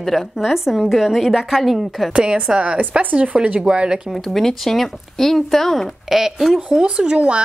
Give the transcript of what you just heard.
né, se não me engano, e da Kalinka. Tem essa espécie de folha de guarda aqui muito bonitinha. E então, é em russo de um